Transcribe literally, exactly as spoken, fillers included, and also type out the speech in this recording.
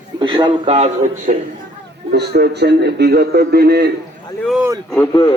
বিশাল কাজ হচ্ছে, বুঝতে পারছেন? বিগত দিনে থেকে।